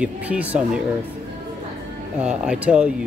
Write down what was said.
Give peace on the earth. I tell you.